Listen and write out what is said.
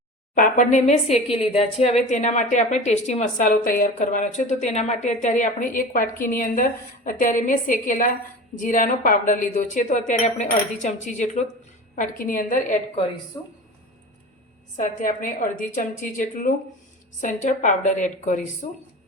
પાપડને મેં શેકી લીધા છે. હવે તેના માટે આપણે ટેસ્ટી મસાલો તૈયાર કરવાનો છે. તો તેના માટે અત્યારે આપણે એક વાટકીની અંદર અત્યારે મેં શેકેલા જીરાનો પાવડર લીધો છે. તો અત્યારે આપણે અડધી ચમચી જેટલો વાટકીની અંદર એડ કરીશું. સાથે આપણે અડધી ચમચી જેટલું સંચળ પાવડર એડ કરીશું.